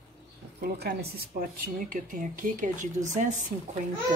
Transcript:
Vou colocar nesses potinhos que eu tenho aqui, que é de 250.